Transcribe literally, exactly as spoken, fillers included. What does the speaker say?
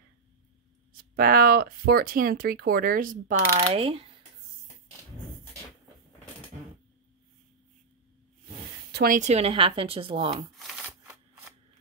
It's about fourteen and three quarters by twenty-two and a half inches long.